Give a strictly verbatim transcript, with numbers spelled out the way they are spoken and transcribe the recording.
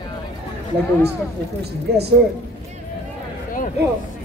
Like a respectful person. Yes, sir. No.